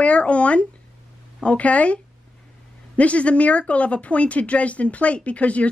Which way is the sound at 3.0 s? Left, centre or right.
Left.